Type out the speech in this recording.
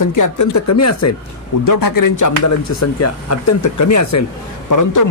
संख्या अत्यंत कमी असेल, उद्धव ठाकरे यांच्या आमदारांची संख्या अत्यंत कमी असेल, परंतु.